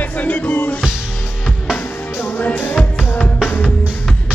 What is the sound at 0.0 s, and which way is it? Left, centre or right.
Music, left.